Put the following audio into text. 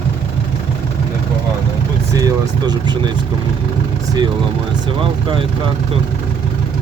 Непогано. Тут сіялась теж пшеничка, сіяла моя сівалка і трактор.